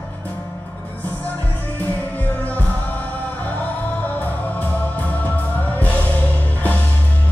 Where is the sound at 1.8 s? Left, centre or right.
Centre.